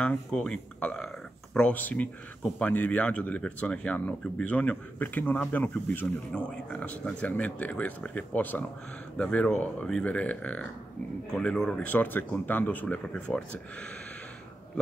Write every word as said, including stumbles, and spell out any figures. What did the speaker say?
In, alla, prossimi, compagni di viaggio delle persone che hanno più bisogno, perché non abbiano più bisogno di noi, eh, sostanzialmente questo, perché possano davvero vivere eh, con le loro risorse e contando sulle proprie forze.